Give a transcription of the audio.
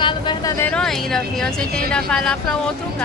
Galo verdadeiro ainda, viu? A gente ainda vai lá para o outro galo.